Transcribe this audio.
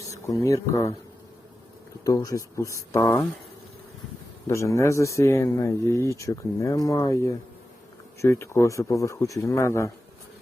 Комірка до того щось пуста. Даже не засіяна, яєчок немає. Чуть такого, що поверху чуть меда.